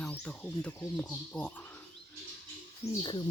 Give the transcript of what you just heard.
เงาตะคุ่มตะคุ่มของเกาะ นี่คือ